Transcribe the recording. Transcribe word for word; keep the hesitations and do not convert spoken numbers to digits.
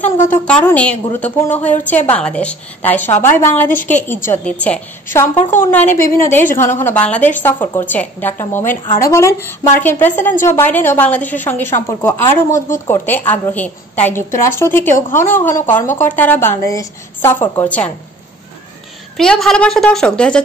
অবস্থানগত কারণে গুরুত্বপূর্ণ হয়ে উঠছে বাংলাদেশ, তাই সবাই বাংলাদেশকে ইজ্জত দিচ্ছে। সম্পর্ক উন্নয়নে বিভিন্ন দেশ ঘন ঘন বাংলাদেশ সফর করছে। ডাক্তার মোমেন আরও বলেন, মার্কিন প্রেসিডেন্ট জো বাইডেনও বাংলাদেশের সঙ্গে সম্পর্ক আরও মজবুত করতে আগ্রহী, তাই যুক্তরাষ্ট্র থেকেও ঘন ঘন কর্মকর্তারা বাংলাদেশ সফর করছেন। প্রিয় ভালোবাসা দর্শক, দুই।